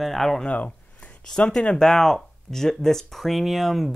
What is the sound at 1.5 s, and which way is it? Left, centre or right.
Speech, centre.